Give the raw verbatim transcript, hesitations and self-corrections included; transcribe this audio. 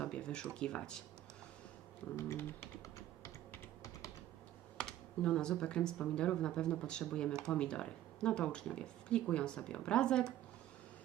Sobie wyszukiwać. Mm. No na zupę krem z pomidorów na pewno potrzebujemy pomidory. No to uczniowie wklikują sobie obrazek.